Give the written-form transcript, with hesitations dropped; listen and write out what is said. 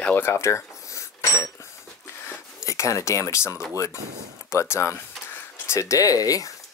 Helicopter. It kind of damaged some of the wood. But today